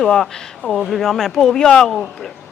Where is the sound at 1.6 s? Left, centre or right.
Centre.